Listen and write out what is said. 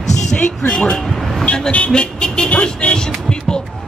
Sacred work. And the First Nations people